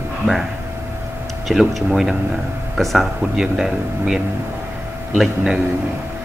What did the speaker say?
បាទ ជ្រលក់ជាមួយនឹងកសលគូទយើងដែលមានលិចនៅ។